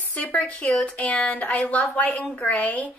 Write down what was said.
Super cute, and I love white and gray.